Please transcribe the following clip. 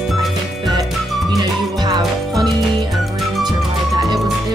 I think that, you know, you will have plenty of room to ride that. It